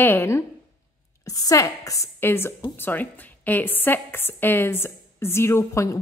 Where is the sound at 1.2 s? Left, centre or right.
Left.